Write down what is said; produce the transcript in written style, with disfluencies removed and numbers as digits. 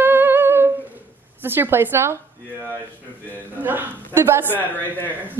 Is this your place now? Yeah, I just moved in. No, the best bed right there.